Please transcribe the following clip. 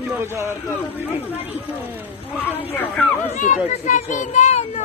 Questo cazzo di sono.